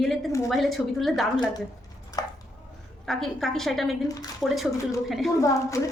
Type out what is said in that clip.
রিয়েলের থেকে মোবাইলে ছবি তুললে দারুণ লাগবে। কাকি কাকি শাড়িটা আমি একদিন পরে ছবি তুলবো ওখানে। তুলবা।